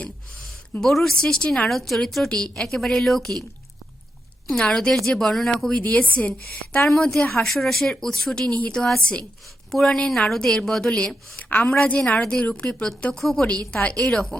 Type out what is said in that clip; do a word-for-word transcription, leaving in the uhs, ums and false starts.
বড়ুর সৃষ্টি নারদ চরিত্রটি একেবারে লৌকিক। নারদের যে বর্ণনা কবি দিয়েছেন, তার মধ্যে হাস্যরসের উৎসটি নিহিত আছে। পুরাণের নারদের বদলে আমরা যে নারদের রূপটি প্রত্যক্ষ করি, তা এইরকম।